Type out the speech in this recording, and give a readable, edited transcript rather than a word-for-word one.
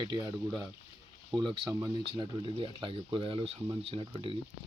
Yard కూడా పూలకు సంబంధించినటువంటిది, అట్లాగే కూరగాయలకు సంబంధించినటువంటిది.